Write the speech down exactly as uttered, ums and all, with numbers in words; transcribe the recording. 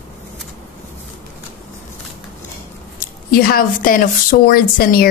You have Ten of Swords and your